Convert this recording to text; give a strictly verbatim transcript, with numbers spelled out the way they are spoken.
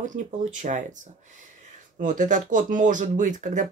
Вот не получается. Вот этот кот может быть, когда